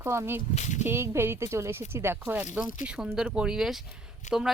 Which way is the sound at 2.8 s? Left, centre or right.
Centre.